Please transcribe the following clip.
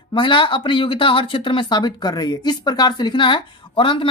महिलाएं अपनी योग्यता हर क्षेत्र में साबित कर रही है, इस प्रकार से लिखना है। और अंत में।